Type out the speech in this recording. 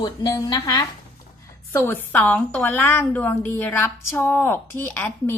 ตรหนึ่งนะคะ สูตร 2 ตัวล่างดวงดีรับโชคที่แอดมิ